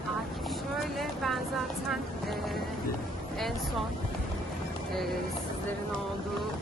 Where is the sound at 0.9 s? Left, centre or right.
Centre.